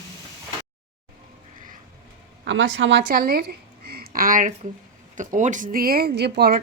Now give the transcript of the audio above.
আমার সামা চালের আর ওটস দিয়ে যে পরোটা।